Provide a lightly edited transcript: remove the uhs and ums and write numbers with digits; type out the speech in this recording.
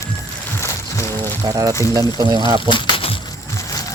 So kararating lang ito ngayong hapon.